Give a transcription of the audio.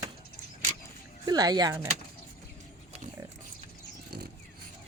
คือหลายอย่างเนี่ย